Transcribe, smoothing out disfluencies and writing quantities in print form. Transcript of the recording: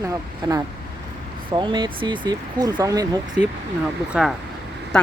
นะครับ ขนาด2เมตร40คูณ2เมตร60นะครับลูกค้า